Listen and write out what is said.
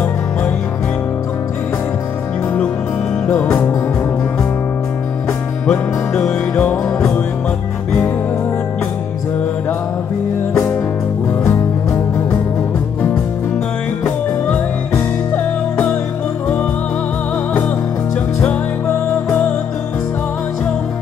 Mây kín thúc thiết như lúc đầu, vẫn đời đó đôi mắt biết nhưng giờ đã biết buồn đau. Ngày cô ấy đi theo nơi phương hoa, chàng trai bơ vơ từ xa trong.